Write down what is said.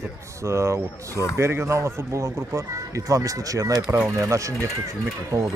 От Б регионална футболна група и това мисля, че е най-правилният начин Нефтохимик отново да